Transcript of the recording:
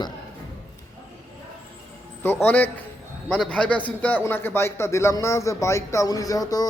তো অনেক মানে ভাইবা চিন্তা ওনাকে বাইকটা দিলাম না, যে বাইকটা উনি যেহেতু